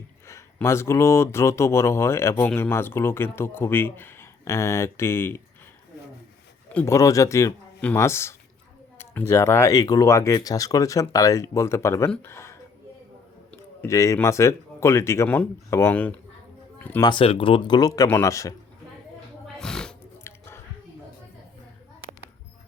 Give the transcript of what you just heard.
মাছগুলো দ্রুত বড় হয় এবং এই মাছগুলো কিন্তু খুবই একটি বড় জাতির মাছ। যারা এগুলো আগে চাষ করেছেন তারাই বলতে পারবেন যে এই মাছের কোয়ালিটি কেমন এবং মাছের গ্রোথগুলো কেমন আসে।